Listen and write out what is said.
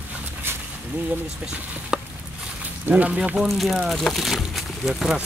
Ini yang spesial. Dalam dia pun dia kecil. Dia keras.